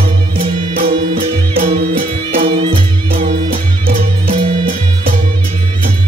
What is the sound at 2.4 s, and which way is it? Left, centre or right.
Music, centre.